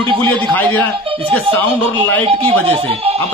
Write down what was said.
Beautiful ये दिखाई दे रहा है इसके साउंड और लाइट की वजह से। अब।